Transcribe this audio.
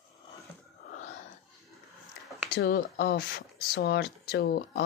Two of Swords, Two.